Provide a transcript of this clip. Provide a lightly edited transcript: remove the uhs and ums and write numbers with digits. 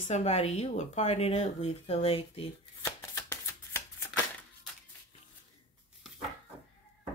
Somebody you were partnered up with, collective.